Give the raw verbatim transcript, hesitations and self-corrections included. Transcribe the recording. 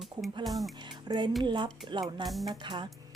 ขุมพลังเร้นลับเหล่านั้นนะคะ